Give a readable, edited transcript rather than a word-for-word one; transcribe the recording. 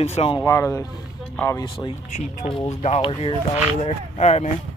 Been selling a lot of the, obviously, cheap tools, dollar here, dollar there. All right, man.